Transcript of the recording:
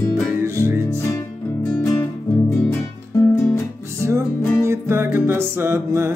Да и жить. Все не так досадно.